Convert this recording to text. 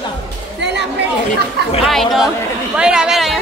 Ay, no. Voy a ir a ver allá.